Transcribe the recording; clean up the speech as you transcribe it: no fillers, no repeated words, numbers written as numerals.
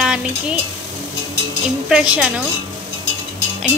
దానికి ఇంప్రెషను.